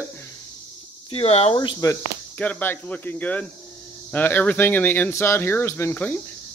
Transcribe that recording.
A few hours, but got it back to looking good. Everything in the inside here has been cleaned.